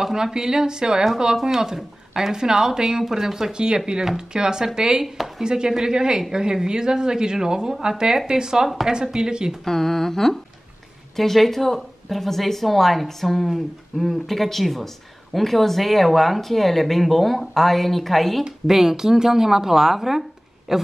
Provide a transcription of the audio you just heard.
Numa pilha, se eu erro, eu coloco em outra. Aí no final tenho, por exemplo, isso aqui é a pilha que eu acertei, isso aqui é a pilha que eu errei. Eu reviso essas aqui de novo, até ter só essa pilha aqui. Tem jeito pra fazer isso online, que são aplicativos. Um que eu usei é o Anki, ele é bem bom, Anki. Bem, aqui então tem uma palavra. Eu